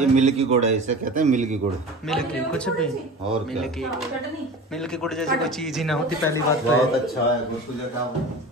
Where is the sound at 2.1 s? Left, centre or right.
Centre.